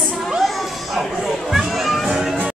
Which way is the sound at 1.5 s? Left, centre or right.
Centre.